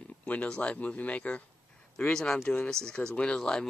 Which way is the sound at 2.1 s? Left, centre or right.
Centre.